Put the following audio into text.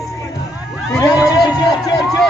Chair, chair, chair, chair, chair.